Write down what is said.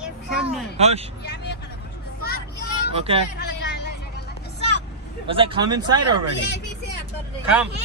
Hush. Okay. I was like, come inside already. Come.